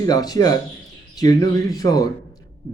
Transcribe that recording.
রাশিয়ার চেরনোবিল শহর।